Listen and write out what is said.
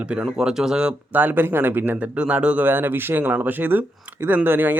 താല്പര്യമാണ്. കുറച്ച് ദിവസമൊക്കെ താല്പര്യം കാണും, പിന്നെ എന്നിട്ട് നടുവൊക്കെ വേദന വിഷയങ്ങളാണ്. പക്ഷേ ഇതെന്തോ എനിക്ക് ഭയങ്കര.